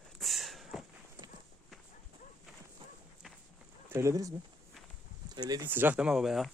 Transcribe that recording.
Terlediniz mi? Terledik. Sıcak değil mi baba ya?